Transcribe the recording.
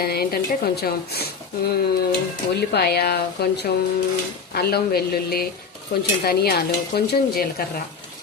ఏంటంటే కొంచెం ఉల్లిపాయ, కొంచెం అల్లం వెల్లుల్లి, కొంచెం ధనియాలు, కొంచెం జీలకర్ర.